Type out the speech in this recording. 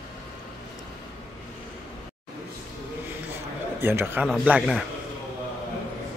Hiện ra khá là black nè.